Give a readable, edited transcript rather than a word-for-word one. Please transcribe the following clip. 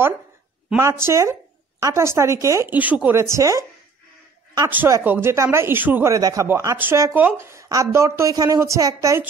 মার্চের 28 তারিখে ইস্যু করেছে 800 একক, যেটা আমরা ইস্যুর ঘরে দেখাবো 800 একক। আর দর তো এখানে হচ্ছে একটাই,